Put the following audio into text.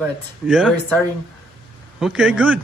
But we're starting. Okay, good.